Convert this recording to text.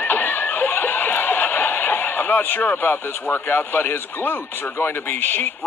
I'm not sure about this workout, but his glutes are going to be sheet.